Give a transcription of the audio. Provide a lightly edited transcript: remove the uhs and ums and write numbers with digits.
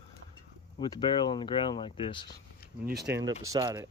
With the barrel on the ground like this, when you stand up beside it,